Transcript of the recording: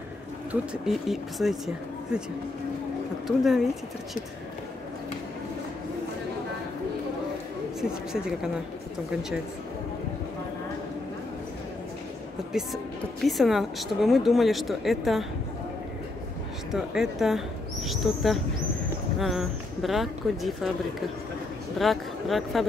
Тут и посмотрите, смотрите, оттуда, видите, торчит. Смотрите, посмотрите, как она потом кончается. Подписано, чтобы мы думали, что это что-то Бракко ди фабрика. Брак фабрика.